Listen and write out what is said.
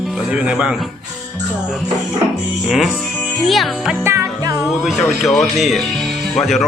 ตอนนี้เป็นไงบ้าง หืม เยี่ยมพระเจ้าจอ โอ้ยพระเจ้าจอร์จนี่ว่าจะร